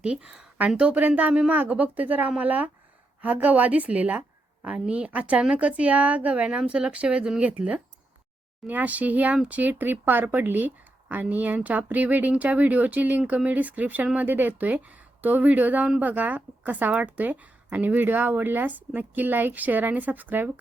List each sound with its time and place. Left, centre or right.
0.0 s speech: centre